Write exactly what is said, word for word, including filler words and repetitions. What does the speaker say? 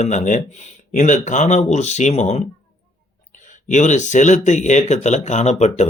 இருந்தாங்க. இந்த கானாவூர் சீமோன் இவர் செலுத்த ஏக்கத்தில் காணப்பட்டவர்.